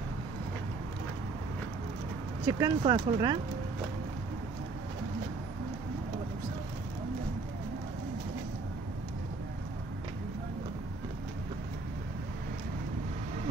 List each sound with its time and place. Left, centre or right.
2.4 s speech: centre